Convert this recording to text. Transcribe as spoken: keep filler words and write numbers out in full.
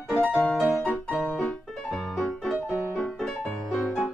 (no speech)